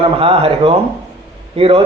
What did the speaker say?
నమః. హరి ఓం. ఈరోజు.